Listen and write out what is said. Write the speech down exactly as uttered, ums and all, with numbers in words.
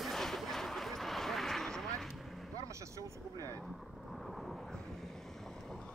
Быстренько, быстренько, быстренько, тормоз не нажимать. Тормоз сейчас все усугубляет.